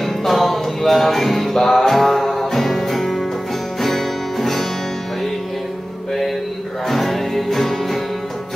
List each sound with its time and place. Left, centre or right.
0.0 s music: centre
6.9 s music: centre